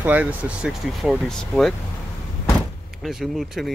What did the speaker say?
Flight is a 60-40 split. As we move to the